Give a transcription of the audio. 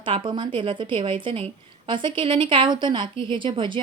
तापमान तेलाचं ठेवायचं नाही. असं केल्याने काय होतं ना की हे जे भजी